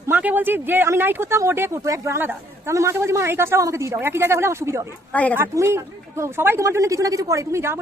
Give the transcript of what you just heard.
মাকে বলছি যে আমি নাইট করতাম, ও ডে করতো, একজন আলাদা। তো আমি মাকে বলছি, মা, এই কাজটাও আমাকে দিয়ে দাও, একই জায়গায় হলে আমার সুবিধা হবে। আর তুমি তো সবাই তোমার জন্য কিছু না কিছু করে, তুমি যা।